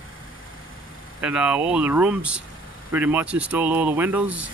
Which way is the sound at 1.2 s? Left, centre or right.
Centre.